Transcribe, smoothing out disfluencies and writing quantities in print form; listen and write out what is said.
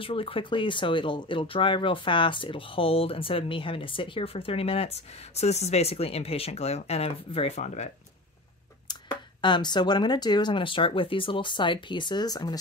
Really quickly, so it'll dry real fast, it'll hold instead of me having to sit here for 30 minutes. So this is basically impatient glue, and I'm very fond of it. So what I'm going to do is I'm going to start with these little side pieces. I'm going to